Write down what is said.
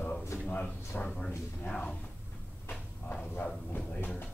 We might as well start learning it now rather than later.